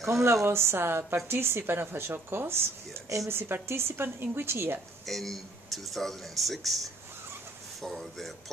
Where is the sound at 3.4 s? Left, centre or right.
Right.